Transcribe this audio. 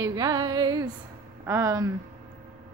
Hey guys.